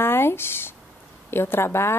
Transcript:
Eu trabalho.